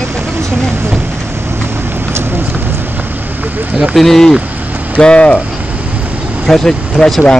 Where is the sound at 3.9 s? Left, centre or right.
Centre.